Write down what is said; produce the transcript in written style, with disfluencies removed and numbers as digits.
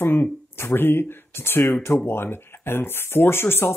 from 3 to 2 to 1 and force yourself